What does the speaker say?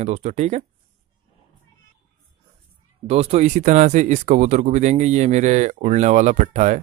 दोस्तों, ठीक है दोस्तों। इसी तरह से इस कबूतर को भी देंगे। ये मेरे उड़ने वाला पट्ठा है।